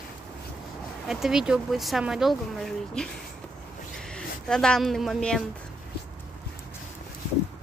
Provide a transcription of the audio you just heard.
Это видео будет самое долгое в моей жизни. На данный момент.